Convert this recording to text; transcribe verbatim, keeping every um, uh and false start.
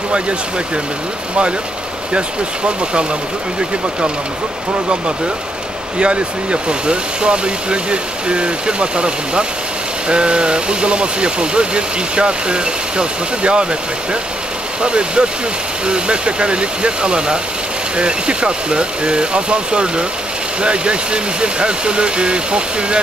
Cuma Gençlik Merkezimiz malum Gençlik ve Spor Bakanlığımızın, önceki bakanlığımızın programladığı, ihalesinin yapıldığı, şu anda yüklenici e, firma tarafından e, uygulaması yapıldığı bir inşaat e, çalışması devam etmekte. Tabii dört yüz metrekarelik net alana e, iki katlı, e, asansörlü ve gençliğimizin her türlü e, fonksiyonel